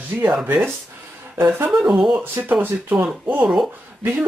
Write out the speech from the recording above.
GearBest، ثمنه 66 أورو. به.